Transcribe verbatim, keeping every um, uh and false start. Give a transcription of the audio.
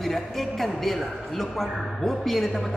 Bira e kandela, lokual hopi hende tabata.